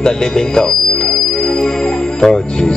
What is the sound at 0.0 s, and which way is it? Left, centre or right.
Speech, centre.